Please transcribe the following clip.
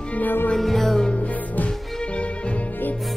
No one knows. It's